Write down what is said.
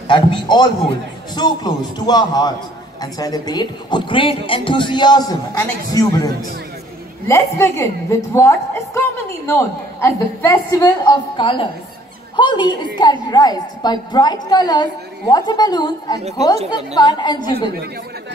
That we all hold so close to our hearts and celebrate with great enthusiasm and exuberance. Let's begin with what is commonly known as the Festival of Colors. Holi is characterized by bright colors, water balloons and wholesome fun and jubilance.